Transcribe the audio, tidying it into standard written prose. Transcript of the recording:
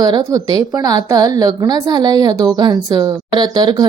करत होते, पण आता लग्न झालंय ह्या दोघांचं. खरं तर.